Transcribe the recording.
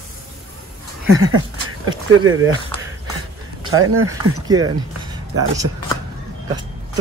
कस्तो रे छैन के गर्ने, गाह्रो छ। कस्तो।